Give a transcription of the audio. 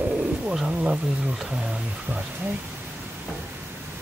What a lovely little tail you've got, eh?